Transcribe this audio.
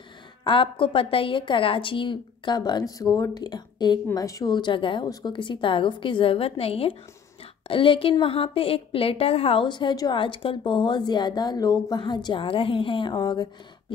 आपको पता ही है कराची का बर्न्स रोड एक मशहूर जगह है, उसको किसी तारुफ़ की ज़रूरत नहीं है। लेकिन वहाँ पे एक प्लेटर हाउस है जो आजकल बहुत ज़्यादा लोग वहाँ जा रहे हैं और।